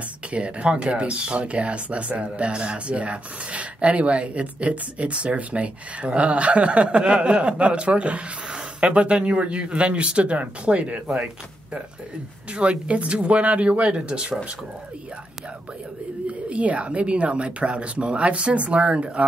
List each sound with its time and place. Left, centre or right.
0.3 s speech: right
12.5 s speech: right
16.3 s speech: right